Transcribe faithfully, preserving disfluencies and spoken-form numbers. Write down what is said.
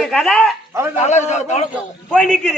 கதை போய் நிக்குது.